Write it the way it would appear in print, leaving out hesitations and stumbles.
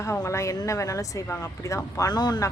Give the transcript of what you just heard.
அவங்கெல்லாம் என்ன வேணாலும் செய்வாங்க. அப்படி தான் பணம்னா.